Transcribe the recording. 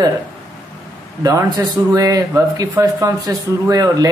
Don't से शुरू है, वर्ब की फर्स्ट फॉर्म से शुरू है और।